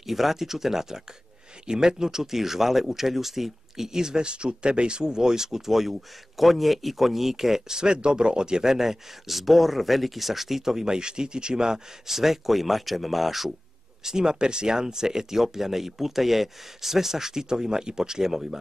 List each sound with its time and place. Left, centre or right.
0.0 s speech: centre
9.3 s speech: centre; by 11.8 s right
12.1 s speech: centre
14.0 s speech: right